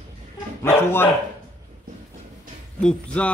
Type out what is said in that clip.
Metro One bụp ra.